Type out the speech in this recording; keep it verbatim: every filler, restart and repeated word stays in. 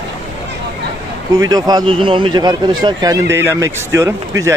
Bu video fazla uzun olmayacak arkadaşlar. Kendim de eğlenmek istiyorum. Güzel.